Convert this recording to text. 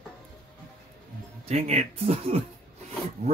Dang it.